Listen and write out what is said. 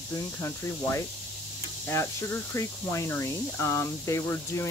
Boone Country White at Sugarcreek Winery. They were doing